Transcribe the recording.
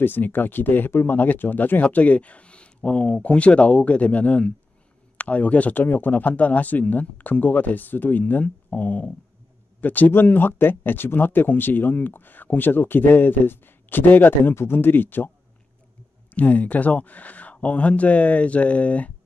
있으니까 기대해 볼 만하겠죠. 나중에 갑자기 공시가 나오게 되면은 아, 여기가 저점이었구나 판단을 할 수 있는 근거가 될 수도 있는 그러니까 지분 확대, 예, 지분 확대 공시 이런 공시도 기대가 되는 부분들이 있죠. 네, 그래서 현재 이제